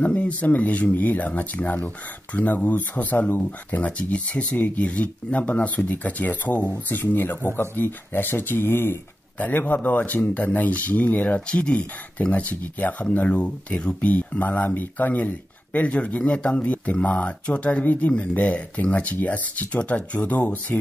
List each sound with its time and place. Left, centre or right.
0.0 s speech: left